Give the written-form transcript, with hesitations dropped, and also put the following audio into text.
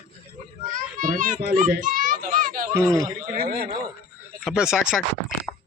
ರನ್ನೇ ball ಇದೆ. ಅಪ್ಪ, ಸಾಕು ಸಾಕು.